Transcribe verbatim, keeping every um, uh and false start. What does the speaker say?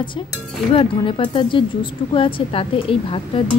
আছে। এবার ধনেপাতার যে জুসটুকু আছে তাতে এই ভাতটা দিয়ে।